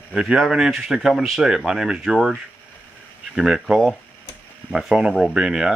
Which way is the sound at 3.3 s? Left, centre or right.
Centre.